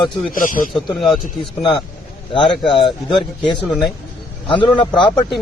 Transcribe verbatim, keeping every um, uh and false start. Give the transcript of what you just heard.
కావచ్చు, ఇతర సొ- సొత్తులు కావచ్చు తీసుకున్న ఇదివరకు కేసులు ఉన్నాయి. అందులో ఉన్న ప్రాపర్టీ.